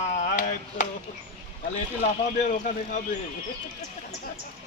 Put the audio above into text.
এই তো। তাহলে এটি লাফাবে আর ওখানে খাবে।